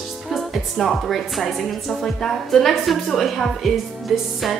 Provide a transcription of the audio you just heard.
Just because it's not the right sizing and stuff like that. The next swimsuit I have is this set.